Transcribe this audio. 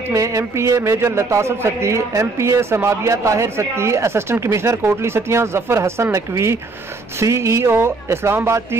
में MPA major Latasab Satti, MPA Samabia Tahir Satti, assistant commissioner Kotli Sattian Zafar Hasan Naqvi, CEO Islamabad.